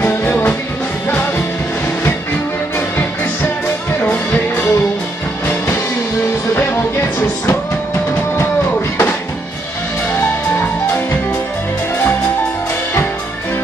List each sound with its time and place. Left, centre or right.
0.0 s music: left
4.0 s music: left
6.5 s music: left